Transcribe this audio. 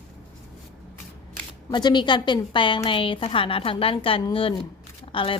มันจะมีการเปลี่ยนแปลงในสถานะทางด้านการเงิน อะไร